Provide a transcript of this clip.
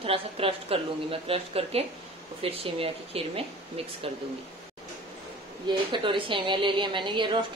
थोड़ा सा क्रश कर लूंगी मैं, क्रश करके और फिर सेवियां की खीर में मिक्स कर दूंगी। ये एक कटोरी सेवियां ले लिया मैंने, ये रोस्ट।